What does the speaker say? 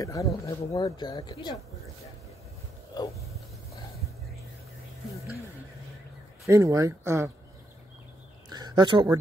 I don't ever wear jackets. You don't wear a jacket. Oh. Anyway, that's what we're